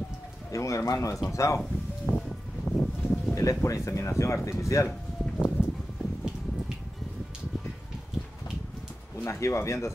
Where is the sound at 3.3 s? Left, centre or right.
Left.